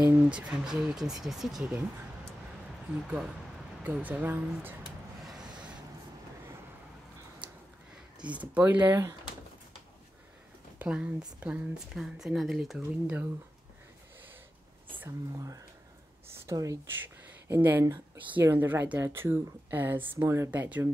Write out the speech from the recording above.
And from here you can see the city again. You goes around. This is the boiler. Plants, plants, plants. Another little window. Some more storage. And then here on the right there are two smaller bedrooms.